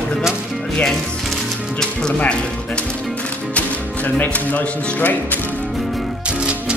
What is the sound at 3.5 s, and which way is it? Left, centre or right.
Speech, left.